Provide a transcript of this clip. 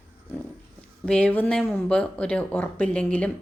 വേവുന്നതിന് മുമ്പ് ഒരു ഉറപ്പില്ലെങ്കിലും.